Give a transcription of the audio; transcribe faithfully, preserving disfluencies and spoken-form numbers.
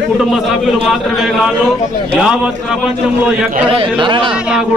కుటుంబ సభ్యులు మాత్రమే కాదు, యావత్ ప్రపంచంలో ఎక్కడ తెలుగు వారున్నా కూడా.